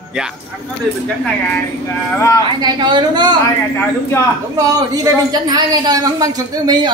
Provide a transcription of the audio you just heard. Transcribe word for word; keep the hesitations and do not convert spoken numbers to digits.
Dạ. Anh có đi Bình Chánh hai ngày phải không? Hai ngày trời luôn đó. Hai ngày trời đúng chưa? Đúng rồi, đi về Bình Chánh hai ngày trời mà không bằng sườn tư mì.